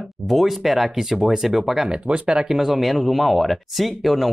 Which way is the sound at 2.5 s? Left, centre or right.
Centre.